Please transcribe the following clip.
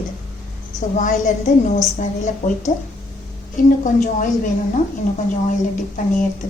So வாயிலேருந்து nose வரையில் போயிட்டு இன்னும் கொஞ்சம் ஆயில் வேணும்னா இன்னும் கொஞ்சம் ஆயிலில் டிப் பண்ணி எடுத்து.